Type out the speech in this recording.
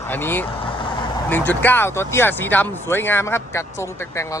อันนี้ 1.9 ตัวเตี้ยสีดำสวยงามครับ จัดทรงแต่งๆห